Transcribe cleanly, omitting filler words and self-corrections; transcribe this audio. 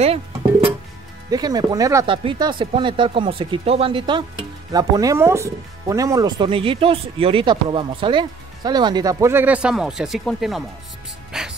Déjenme poner la tapita, se pone tal como se quitó, bandita. La ponemos, ponemos los tornillitos y ahorita probamos, ¿sale? Sale, bandita, pues regresamos y así continuamos.